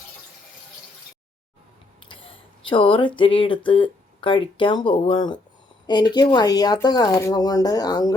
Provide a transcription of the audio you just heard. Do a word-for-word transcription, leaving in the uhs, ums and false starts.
ചോറ് ഇത്തിരി എടുത്ത് കഴിക്കാൻ പോവുകയാണ്. എനിക്ക് വയ്യാത്ത കാരണം കൊണ്ട്.